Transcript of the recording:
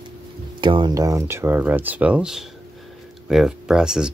Going down to our red spells, we have Brass's